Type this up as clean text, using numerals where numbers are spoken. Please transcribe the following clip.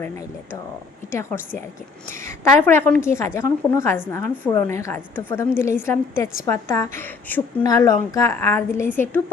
নাইলে। তো এটা করছি আর কি। তারপর এখন কি কাজ, এখন কোনো কাজ না, এখন ফোড়নের কাজ। তো প্রথম দিলে ইসলাম তেজপাতা, শুকনা লঙ্কা, আর দিলে একটু।